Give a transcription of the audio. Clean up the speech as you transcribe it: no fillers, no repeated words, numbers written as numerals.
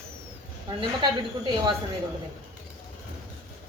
మనం నిమ్మకాయ పిండుకుంటే ఏ వాసన అనేది ఉండదు.